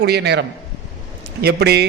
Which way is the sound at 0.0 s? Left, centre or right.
Right.